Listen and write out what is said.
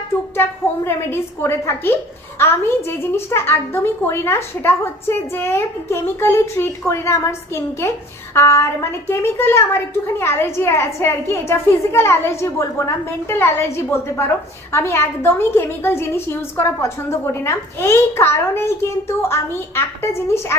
টুকটাক home remedies করে থাকি। আমি যে জিনিসটা একদমই করি না সেটা হচ্ছে যে কেমিক্যালি ট্রিট করি না আমার স্কিনকে। আর মানে কেমিক্যালে আমার একটুখানি অ্যালার্জি আছে আর কি, এটা ফিজিক্যাল অ্যালার্জি বলবো না, মেন্টাল অ্যালার্জি বলতে পারো। আমি একদমই কেমিক্যাল জিনিস ইউজ করা পছন্দ করি না। এই কারণেই কিন্তু আমি একটা জিনিস